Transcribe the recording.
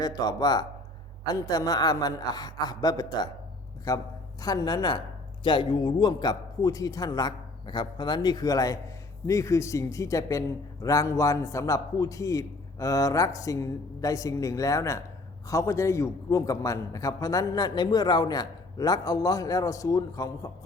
ได้ตอบว่า أنت مع من أحببت นะครับท่านนั้นน่ะจะอยู่ร่วมกับผู้ที่ท่านรักนะครับเพราะฉะนั้นนี่คืออะไรนี่คือสิ่งที่จะเป็นรางวัลสำหรับผู้ที่ รักสิ่งใดสิ่งหนึ่งแล้วน่ะเขาก็จะได้อยู่ร่วมกับมันนะครับเพราะฉะนั้นในเมื่อเราเนี่ยรักอัลลอฮ์และรอซูลของ